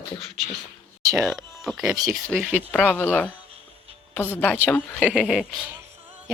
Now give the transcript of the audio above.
Якщо чесно. Ще, поки я всіх своїх відправила по задачам.